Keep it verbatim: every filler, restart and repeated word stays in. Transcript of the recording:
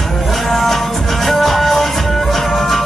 Turn around, turn around, turn around.